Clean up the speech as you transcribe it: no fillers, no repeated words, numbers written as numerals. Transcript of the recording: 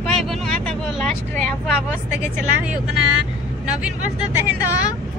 ᱩᱯᱟᱭ ᱵᱟᱹᱱᱩᱜᱼᱟ ᱛᱟᱵᱚ, ᱞᱟᱥᱴ ᱨᱮ ᱟᱵᱚᱣᱟᱜ ᱵᱚᱥ ᱛᱮᱜᱮ ᱪᱟᱞᱟᱣ ᱦᱩᱭᱩᱜ ᱠᱟᱱᱟ᱾ ᱱᱚᱵᱤᱱ ᱵᱚᱥ ᱫᱚ ᱛᱮᱦᱮᱧ ᱫᱚ।